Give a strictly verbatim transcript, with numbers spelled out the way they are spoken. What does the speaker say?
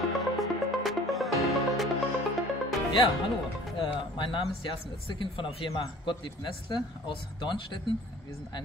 Ja, hallo, äh, mein Name ist Yasin Öztekin von der Firma Gottlieb Nestle aus Dornstetten. Wir sind ein